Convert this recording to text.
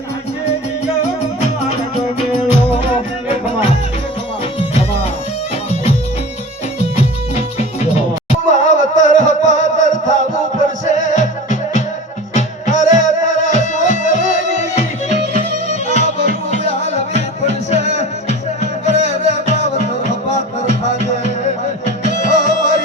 માવતર હપાતર થાવું પડશે. અરે તારા છોકરાની આબરૂ હાલવી પડશે. અરે રે માવતર હપાતર થાજે.